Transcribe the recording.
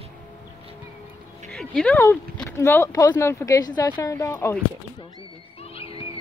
You know how post notifications are turned on? Oh, he can't. He don't see this.